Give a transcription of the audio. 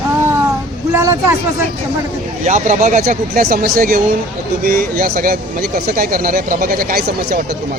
गुलालाचं आश्वासन 100%. या प्रभागाच्या कुठल्या समस्या घेऊन तुम्ही या सगळ्या, म्हणजे कसं काय करणार आहे? प्रभागाच्या काय समस्या वाटतात तुम्हाला?